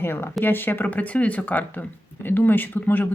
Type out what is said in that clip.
Я ще пропрацюю цю карту. Думаю, що тут може бути.